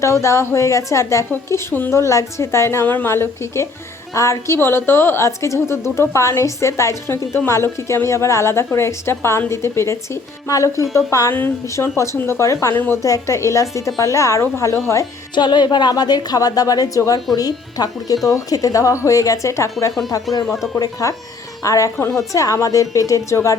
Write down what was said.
টাও দেওয়া হয়ে গেছে। আর দেখো কি সুন্দর লাগছে তাই না আমার মা লক্ষ্মীকে। আর কি বলতো, আজকে যেহেতু দুটো পান এসছে তাই জন্য কিন্তু মা লক্ষ্মীকে আমি আবার আলাদা করে এক্সট্রা পান দিতে পেরেছি। মা লক্ষ্মী তো পান ভীষণ পছন্দ করে, পানের মধ্যে একটা এলাচ দিতে পারলে আরও ভালো হয়। চলো এবার আমাদের খাবার দাবারের জোগাড় করি। ঠাকুরকে তো খেতে দেওয়া হয়ে গেছে, ঠাকুর এখন ঠাকুরের মতো করে খাক। আর এখন হচ্ছে আমাদের পেটের জোগাড়।